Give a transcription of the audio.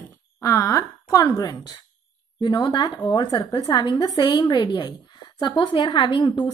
are congruent. You know that all circles having the same radii. Suppose we are having two